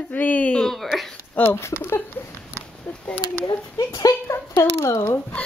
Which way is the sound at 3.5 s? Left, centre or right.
Left.